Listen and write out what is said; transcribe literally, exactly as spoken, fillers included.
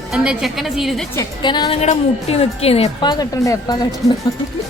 എന്താ ചെക്കനെ സീരിയസ്? ചെക്കനാ നിങ്ങളുടെ മുട്ടി നിൽക്കുന്നത്, എപ്പാ കെട്ടണ്ടേ, എപ്പാ കെട്ടണ്ടേ.